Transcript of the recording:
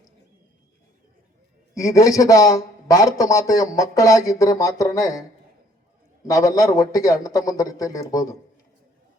ಈ ದೇಶದ ಭಾರತ ಮಾತೆಯ ಮಕ್ಕಳಾಗಿದ್ದರೆ ಮಾತ್ರನೇ ನಾವೆಲ್ಲರೂ ಒಟ್ಟಿಗೆ ಅಣ್ಣ ತಮ್ಮಂದ ರೀತಿಯಲ್ಲಿ ಇರ್ಬೋದು.